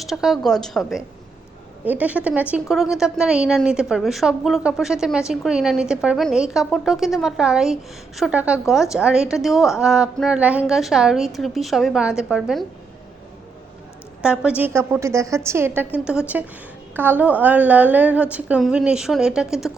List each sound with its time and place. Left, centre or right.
0.0 s a woman's voice: centre
14.2 s a woman's voice: centre